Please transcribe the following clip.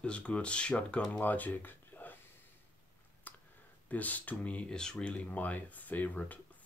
Is good. Shotgun Logic. This to me is really my favorite.